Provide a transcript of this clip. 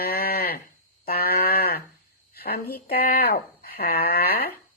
ตา คำที่ 9 ผา